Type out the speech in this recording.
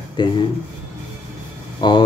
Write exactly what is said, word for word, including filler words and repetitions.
हैं और।